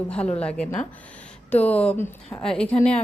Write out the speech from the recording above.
ভালো লাগে না। তো এখানে।